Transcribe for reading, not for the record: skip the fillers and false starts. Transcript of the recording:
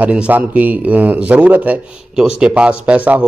हर इंसान की ज़रूरत है कि उसके पास पैसा हो।